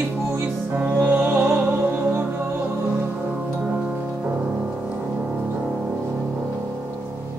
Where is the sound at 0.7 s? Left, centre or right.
Right.